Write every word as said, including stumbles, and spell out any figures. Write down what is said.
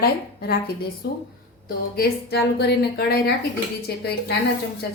કઢાઈ રાખી દઈશું. તો ગેસ ચાલુ કરીને કઢાઈ રાખી દીધી છે. તો એક નાના ચમચા.